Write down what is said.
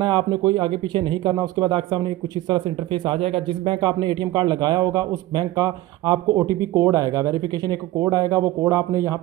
आपने कोई आगे पीछे नहीं करना। उसके बाद आपके सामने कुछ इस तरह से इंटरफेस आ जाएगा। जिस बैंक का आपने ATM card लगाया होगा उस बैंक का आपको OTP code आएगा, वेरिफिकेशन एक कोड आएगा, वो कोड आपने यहाँ।